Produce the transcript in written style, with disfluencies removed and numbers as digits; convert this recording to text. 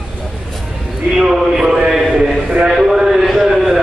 Dio Onnipotente, Creatore del cielo e della